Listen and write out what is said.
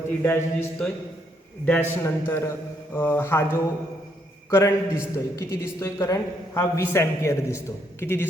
Dash दिसतोय. Dash नंतर हा जो करंट दिसतोय, किती दिसतोय करंट? हा 20 अँपियर दिसतो. किती दिसतो?